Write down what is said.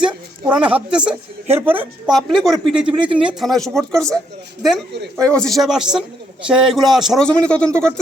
কোরআনে হাত দিয়েছে, এরপরে পাবলিক ওরে পিটাইতে পিটাইতে নিয়ে থানায় সুপোর্ট করছে। দেন ওই ওসি সাহেব আসছেন, সে এগুলো সরজমিনে তদন্ত করতে।